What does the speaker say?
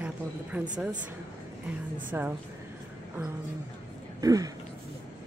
Chapel of the Princes, and so.